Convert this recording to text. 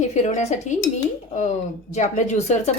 हे फिरवण्यासाठी मी जे आपलं ज्युसरचं